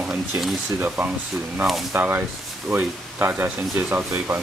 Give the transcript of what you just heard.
很简易式的方式。那我们大概为大家先介绍这一款。